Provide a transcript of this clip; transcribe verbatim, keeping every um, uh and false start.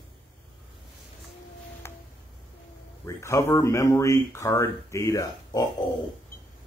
Recover memory card data. Uh-oh.